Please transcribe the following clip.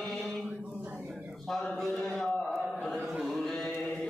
سرب رہا بھرپورے۔